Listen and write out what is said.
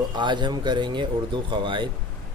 तो आज हम करेंगे उर्दू क़वायद।